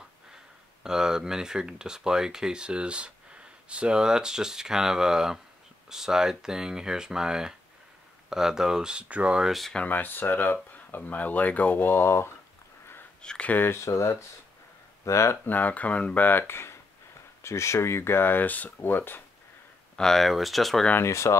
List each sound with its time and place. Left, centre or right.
0.8 s speech: centre
9.4 s speech: centre
9.8 s speech: left
13.2 s speech: centre
13.5 s speech: left
13.7 s speech: left
15.4 s speech: left
20.0 s speech: centre
21.0 s speech: left